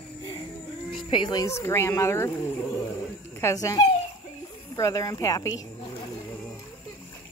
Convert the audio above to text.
Here's Paisley's grandmother, cousin, brother, and Pappy.